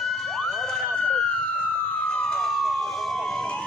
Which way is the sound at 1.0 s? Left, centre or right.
Left.